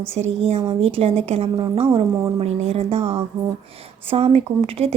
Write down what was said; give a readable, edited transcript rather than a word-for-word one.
சரி, நம்ம வீட்டிலேருந்து கிளம்புனோன்னா ஒரு 3 மணி நேரம் தான் ஆகும். சாமி கும்பிட்டுட்டு.